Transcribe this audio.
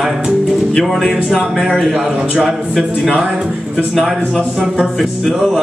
Your name's not Mary, I don't drive a 59. This night is less than perfect still.